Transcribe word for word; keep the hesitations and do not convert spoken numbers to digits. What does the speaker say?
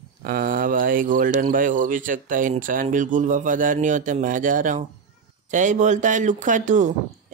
हाँ भाई गोल्डन भाई, हो भी सकता है, इंसान बिल्कुल वफादार नहीं होते। मैं जा रहा हूँ। सही बोलता है लुखा तू।